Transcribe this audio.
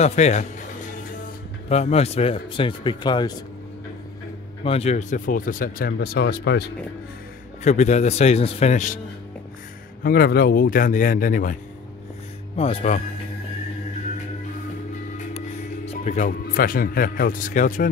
Stuff here, but most of it seems to be closed. Mind you, it's the 4th of September, so I suppose it could be that the season's finished. I'm gonna have a little walk down the end anyway. Might as well. It's a big old fashioned helter skelter, isn't